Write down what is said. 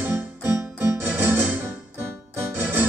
(no speech)